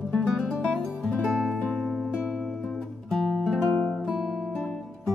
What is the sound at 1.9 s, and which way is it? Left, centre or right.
Music, centre.